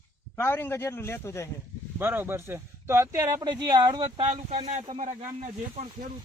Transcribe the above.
Flowering જ એટલું લેતું જાય છે. બરોબર છે. તો અત્યારે આપણે જે હળવદ તાલુકાના તમારા ગામના જે પણ ખેડૂત